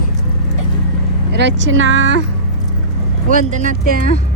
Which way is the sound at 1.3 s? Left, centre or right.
Right.